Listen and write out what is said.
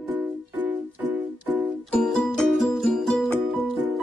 (no speech)